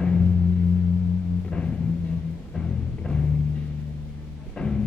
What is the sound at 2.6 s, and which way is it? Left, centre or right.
Music, centre.